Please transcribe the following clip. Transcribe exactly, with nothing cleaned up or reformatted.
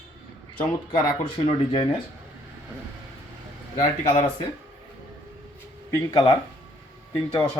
চমৎকার আকর্ষণীয় ডিজাইনের। এটা আরেকটি কালার আছে, পিঙ্ক কালার, পিঙ্কটা।